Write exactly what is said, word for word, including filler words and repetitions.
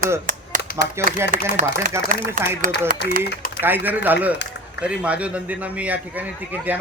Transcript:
मागच्या वर्षी या ठिकाणी भाषण करताना मी सांगितलं होतं की काही जरी झालं तरी महादेव नंदींना मी या ठिकाणी तिकीट देणार.